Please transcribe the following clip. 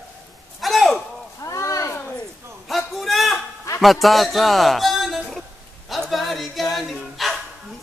Halo. Hakuna Matata. Bwana. Habari gani?